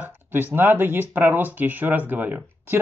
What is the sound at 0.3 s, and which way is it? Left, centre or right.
Speech, right.